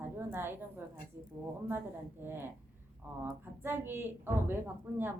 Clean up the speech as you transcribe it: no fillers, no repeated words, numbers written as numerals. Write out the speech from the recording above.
자료나 이런 걸 가지고 엄마들한테 갑자기 왜 바꾸냐.